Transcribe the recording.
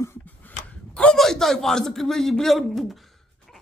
Cum îi dai varză? Că el...